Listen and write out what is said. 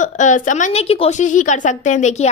समझने की कोशिश ही कर सकते हैं। देखिए।